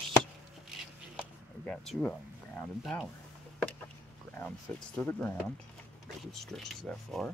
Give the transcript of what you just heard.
We've got two of them, ground and power. Ground fits to the ground because it stretches that far.